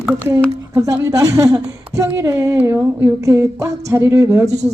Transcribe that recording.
이렇게 감사합니다. 평일에 이렇게 꽉 자리를 메워주셔서.